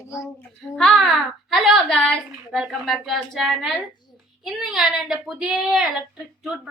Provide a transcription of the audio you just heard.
Hello guys, welcome back to our channel. ഇന്ന് ഞാൻ എന്റെ പുതിയ ഇലക്ട്രിക് ടൂത്ത്